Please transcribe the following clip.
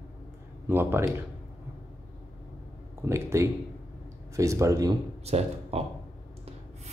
No aparelho. Conectei, fez barulhinho, certo? Ó.